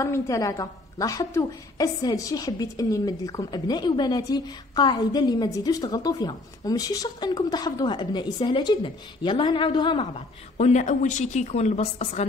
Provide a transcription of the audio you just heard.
من 3. لاحظتوا أسهل شيء حبيت اني نمد لكم أبنائي وبناتي قاعدة اللي ما تزيدوش تغلطوا فيها، ومشي شرط انكم تحفظوها أبنائي، سهلة جدا. يلا نعاودوها مع بعض. قلنا أول شيء كي يكون البسط أصغر.